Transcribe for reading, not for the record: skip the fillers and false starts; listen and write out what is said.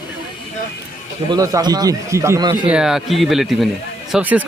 কি বলতো? কি কি কি কি কি কি কি পেলে টিফিনে? সব শেষ।